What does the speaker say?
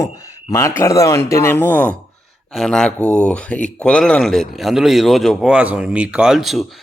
మాట్లాడదామంటేనేమో నాకు కుదరడం లేదు. అందులో ఈరోజు ఉపవాసం, మీ కాల్స్.